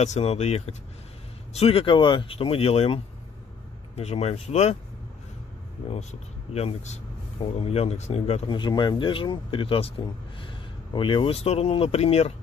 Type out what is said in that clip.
Надо ехать. Суть какова, что мы делаем? Нажимаем сюда. У нас тут Яндекс. Вот он, Яндекс навигатор. Нажимаем, держим, перетаскиваем в левую сторону, например.